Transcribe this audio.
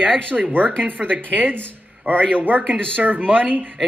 You actually working for the kids? Or are you working to serve money?